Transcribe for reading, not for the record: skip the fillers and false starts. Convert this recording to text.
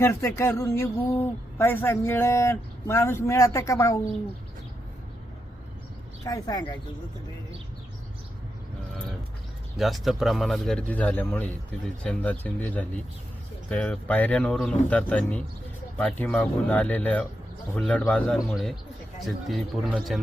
खर्च करून निघू, पैसा मिळन, माणूस मिळत का भाऊ? काय सांगायचं दुसरं? जास्त प्रमाणात गर्दी झाल्यामुळे तिथे चेंदाचेंदी झाली. तर पायऱ्यांवरून उतरताना पाठीमागून आलेल्या हुल्लडबाजांमुळे ती पूर्ण.